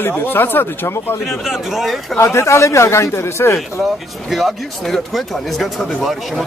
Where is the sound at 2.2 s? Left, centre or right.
Left.